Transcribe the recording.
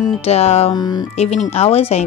Evening hours, I